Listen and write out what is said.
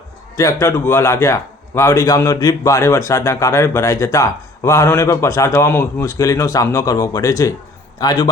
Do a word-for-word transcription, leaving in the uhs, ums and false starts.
Tractor ડૂબવા લાગ્યા. વાવડી ગામનો drip ભારે વરસાદના કારણે ભરાઈ જતા વાહનોને પણ પસાર થવામાં મુશ્કેલીનો સામનો કરવો પડે છે. આજુબાજુ.